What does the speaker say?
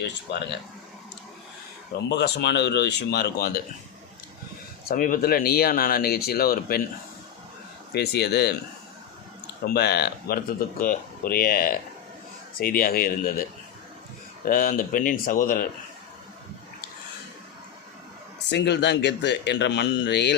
யோசிச்சு பாருங்கள். ரொம்ப கஷ்டமான ஒரு விஷயமா இருக்கும் அது. சமீபத்தில் நீயா நானா நிகழ்ச்சியில் ஒரு பெண் பேசியது ரொம்ப வருத்தத்துக்கு உரிய செய்தியாக இருந்தது. அதாவது அந்த பெண்ணின் சகோதரர் சிங்கிள் தான் கெத்து என்ற மனநிலையில்.